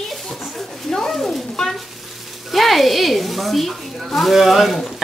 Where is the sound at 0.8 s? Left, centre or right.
Centre.